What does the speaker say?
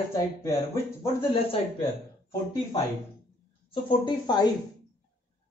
Side pair. What is the left side pair? 45. So 45.